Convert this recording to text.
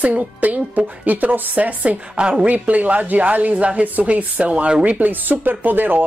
No tempo e trouxessem a Ripley lá de Aliens: A Ressurreição, a Ripley super poderosa.